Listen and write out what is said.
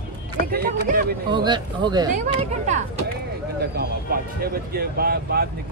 एक घंटा हो गया? हो गया, हो गया। नहीं हुआ एक घंटा। 1 घंटा कहाँ हुआ? 5-6 बज के बाद।